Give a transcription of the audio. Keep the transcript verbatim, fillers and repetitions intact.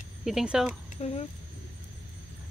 You think so? Mm-hmm.